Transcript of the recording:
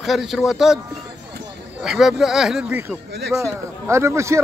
خارج الوطن. أحبابنا أهلا بكم. أنا ماشي.